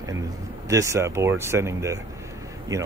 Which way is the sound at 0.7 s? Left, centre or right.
Centre.